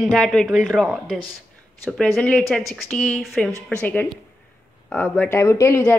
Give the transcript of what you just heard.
In that way it will draw this. So presently it's at 60 frames per second, but I will tell you that.